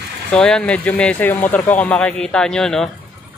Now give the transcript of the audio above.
So ayan, medyo mesa yung motor ko kung makikita nyo, no.